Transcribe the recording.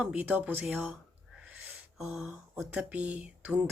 믿어보세요. 어차피 돈.